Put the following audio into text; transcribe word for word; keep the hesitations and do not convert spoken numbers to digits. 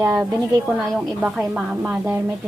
Kaya binigay ko na yung iba kay mama dahil may